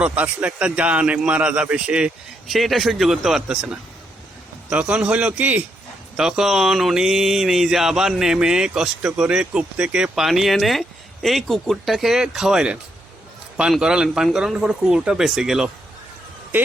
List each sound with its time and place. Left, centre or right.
0.0 s a man's voice: right
2.5 s speech: centre
4.7 s a man's voice: right
6.1 s speech: centre
10.2 s speech: centre